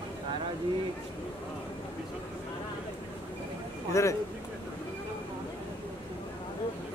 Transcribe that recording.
सारा जी इधर है।